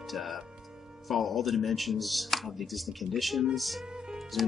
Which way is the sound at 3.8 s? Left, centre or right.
Centre.